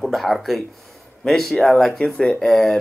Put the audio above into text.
Ku dhex arkay meeshii aan laakiinse.